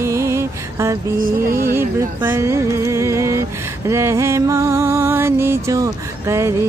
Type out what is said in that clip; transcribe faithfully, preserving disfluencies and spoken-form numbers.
हबीब पर रहमान जो कर।